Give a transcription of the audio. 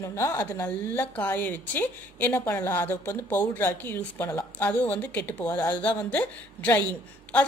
அதை நல்லா காய வச்சு என்ன பண்ணலாம், அதை வந்து பவுடராக்கி யூஸ் பண்ணலாம். அதுவும் வந்து கெட்டு போகாது. அதுதான் வந்து ட்ரையிங்.